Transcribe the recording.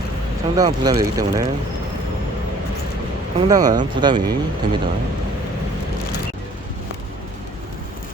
상당한 부담이 되기 때문에 상당한 부담이 됩니다.